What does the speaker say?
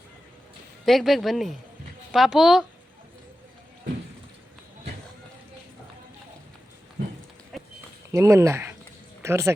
ಬೇಗ ಬೇಗ ಬನ್ನಿ ಪಾಪು. ನಿಮ್ಮನ್ನ ತೋರ್ಸ.